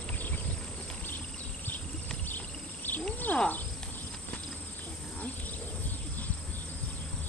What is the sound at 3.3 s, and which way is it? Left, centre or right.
Wild animals, left.